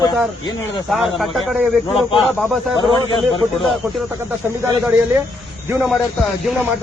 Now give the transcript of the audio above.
Sir. ಏನ್ ಹೇಳಿದೆ? Sir, ಕಟ್ಟ ಕಡೆಯ ವ್ಯಕ್ತಿಯು ಕೂಡ ಬಾಬಾ ಸಾಹೇಬರು ಕೊಟ್ಟಿರತಕ್ಕಂಥ ಸಂವಿಧಾನದ ಅಡಿಯಲ್ಲಿ ಜೀವನ ಮಾಡ್ತಾ.